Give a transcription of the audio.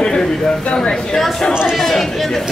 Go right here. Challenge accepted.